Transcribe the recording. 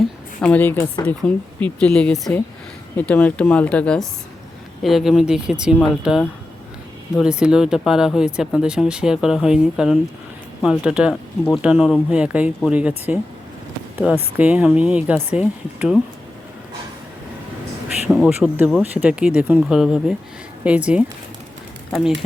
আমার এই গাছে দেখুন পিঁপড়ে লেগেছে। এটা আমার একটা মালটা গাছ। এর আগে আমি দেখেছি মালটা ধরেছিল, এটা পাড়া হয়েছে, আপনাদের সঙ্গে শেয়ার করা হয়নি কারণ মালটাটা বোটা নরম হয়ে একাই পড়ে গেছে। তো আজকে আমি এই গাছে একটু ওষুধ দেবো, সেটা কি দেখুন ঘরোয়াভাবে। এই যে আমি।